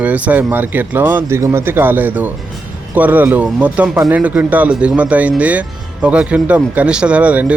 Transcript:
వ్యవసాయ మార్కెట్లో దిగుమతి కాలేదు. కొర్రలు మొత్తం 12 క్వింటాలు దిగుమతి అయింది. ఒక క్వింటం కనిష్ట ధర రెండు.